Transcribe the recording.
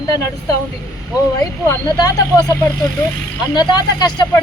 నడుస్తూ ఉంది. ఓవైపు అన్నదాత కోసపడుతుండు, అన్నదాత కష్టపడుతుండు.